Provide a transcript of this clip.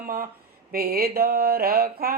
ભેદ રખા.